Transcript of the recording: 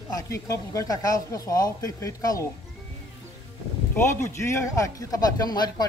Aqui em Campos Goytacazes, pessoal, tem feito calor. Todo dia aqui tá batendo mais de